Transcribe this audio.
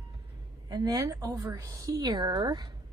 And then over here,